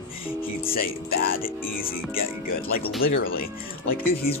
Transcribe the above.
He'd say, bad, easy, get good. Like, literally. Like, dude, he's